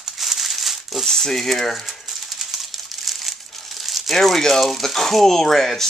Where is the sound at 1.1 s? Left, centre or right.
Centre.